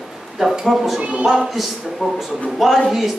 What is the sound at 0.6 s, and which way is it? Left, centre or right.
Speech, centre.